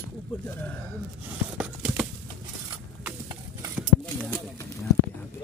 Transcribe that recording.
ऊपर जा रहा है। यहाँ पे, यहाँ पे, यहाँ पे।